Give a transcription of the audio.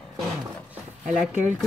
Elle a quelques